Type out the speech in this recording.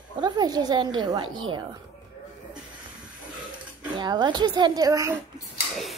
What if I just end it right here? Yeah, let's just end it right.